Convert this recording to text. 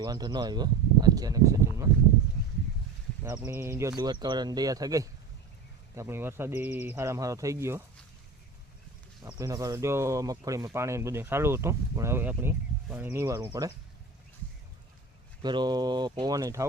વાંધો ન આવ્યો અચાનક સિટીમાં. આપણી જો દ્વારકાવાળાની દયા થઈ ગઈ તો આપણી વરસાદી સારામાં સારો થઈ ગયો. આપણે નકર જો મગફળીમાં પાણી બધું ચાલુ હતું, પણ હવે આપણી પાણી નિવારવું પડે. ફેરો પવન.